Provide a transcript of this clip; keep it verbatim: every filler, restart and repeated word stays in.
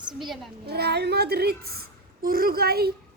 Bilemem ya. Real Madrid, Uruguay.